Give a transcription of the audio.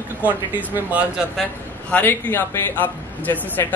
Quantities में माल जाता है। हर एक यहाँ पे आप जैसे सेटअप।